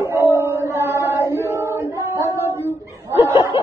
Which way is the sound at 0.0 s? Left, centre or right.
Right.